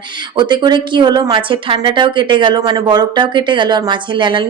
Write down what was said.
ওতে করে কি হলো, মাছের ঠান্ডাটাও কেটে গেল, মানে বরফটাও কেটে গেল, আর মাছের লেলানি।